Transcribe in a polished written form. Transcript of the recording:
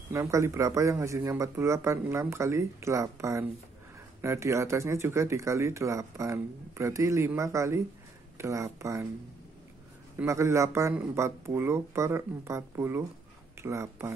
6 kali berapa yang hasilnya 48? 6 kali 8. Nah, di atasnya juga dikali 8. Berarti 5 kali 8. 5 kali 8, 40 per 48.